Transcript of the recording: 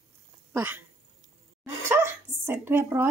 ไป นะคะ เสร็จเรียบร้อย